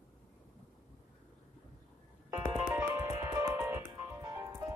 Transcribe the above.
(no speech)